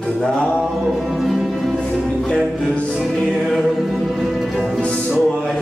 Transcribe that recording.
Now the end is near, and so I.